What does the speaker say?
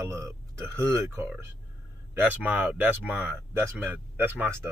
I love the hood cars. That's my stuff.